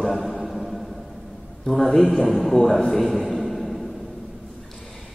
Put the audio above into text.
Non avete ancora fede?